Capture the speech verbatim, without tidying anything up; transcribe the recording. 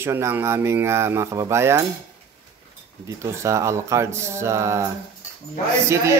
Ng aming uh, mga kababayan dito sa Al Kharj sa City.